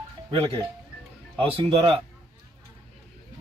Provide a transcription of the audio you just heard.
వీళ్ళకి హౌసింగ్ ద్వారా.